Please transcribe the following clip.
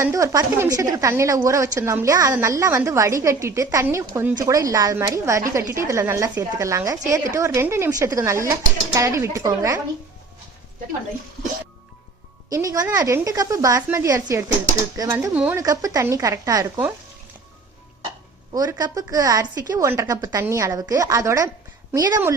வந்து ஒரு 10 நிமிஷத்துக்கு தண்ணியில் ஊற வச்சிருந்தோம் இல்லையா, அதை நல்லா வந்து வடிகட்டிட்டு தண்ணி கொஞ்சம் கூட இல்லாத மாதிரி வடிகட்டிட்டு இதில் நல்லா சேர்த்துக்கலாங்க. சேர்த்துட்டு ஒரு 2 நிமிஷத்துக்கு நல்லா கிளறி விட்டுக்கோங்க. இன்றைக்கி வந்து நான் 2 கப்பு பாஸ்மதி அரிசி எடுத்ததுக்கு வந்து 3 கப்பு தண்ணி கரெக்டாக இருக்கும். ஒரு கப்புக்கு அரிசிக்கு 1.5 கப்பு தண்ணி அளவுக்கு. அதோட மீதமுள்ள